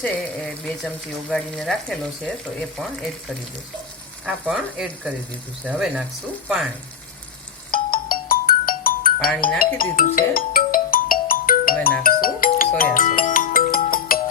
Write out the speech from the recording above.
છે એ 2 ચમચી ઓગાળીને રાખેલો છે, તો એ પણ એડ કરી દઈશું. આ પણ એડ કરી દીધું છે. હવે નાખશું પાણી. પાણી નાખી દીધું છે. હવે નાખશું સોયા સોસ.